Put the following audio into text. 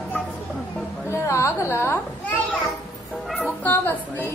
तुला राग आला? मग का बसली?